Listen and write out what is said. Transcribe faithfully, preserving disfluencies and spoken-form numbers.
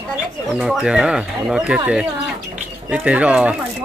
Nó kia nữa, nó kia kìa. Ít thế rồi.